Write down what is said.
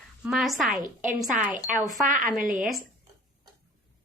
มาใส่เอนไซม์ alpha amylase.